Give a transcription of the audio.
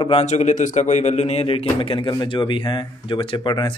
ब्रांचों के लिए तो इसका कोई वैल्यू नहीं है, लेकिन मैकेनिकल में जो अभी हैं, जो बच्चे पढ़ रहे हैं।